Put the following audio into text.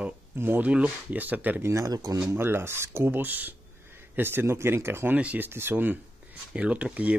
Módulo ya está terminado con nomás las cubos. Este no quieren cajones y este son el otro que lleva.